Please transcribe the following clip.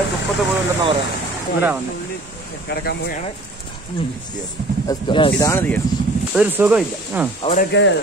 തുപ്പത്ത് പോലും പറയുന്നത്. ഇവിടെ വന്ന് കിടക്കാൻ പോവുകയാണ്. ഇതാണ് തിയേറ്റർ. ഒരു സുഖമില്ല അവിടെയൊക്കെ.